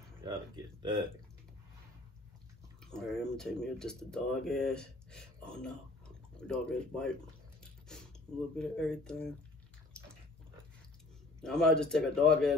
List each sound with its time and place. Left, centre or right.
0.2 s speech: centre
2.8 s speech: centre
8.5 s a man's voice: centre
11.4 s a man's voice: centre